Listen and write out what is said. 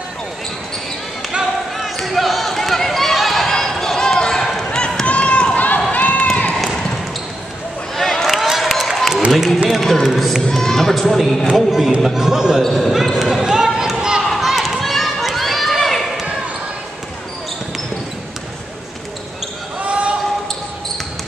Lady Panthers, number 20, Colby McClellan.